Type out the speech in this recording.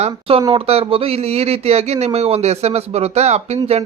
So ನೋಡ್ತಾ ಇರ್ಬೋದು, ಇಲ್ಲಿ ಈ ರೀತಿಯಾಗಿ ನಿಮಗೆ ಒಂದು SMS ಬರುತ್ತೆ. ಆ ಪಿನ್.